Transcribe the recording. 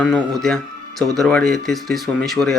उद्या चौधरवाडी येथे श्री सोमेश्वर.